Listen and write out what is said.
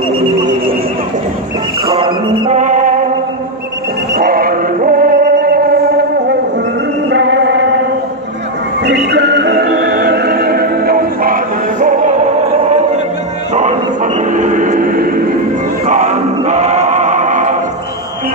간다.